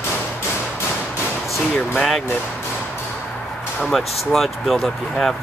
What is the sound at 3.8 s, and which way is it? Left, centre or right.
Speech, centre.